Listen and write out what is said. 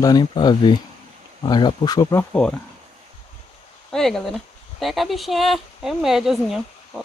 Dá nem pra ver. Mas já puxou pra fora. Aí, galera. Até que a bichinha é médiazinha.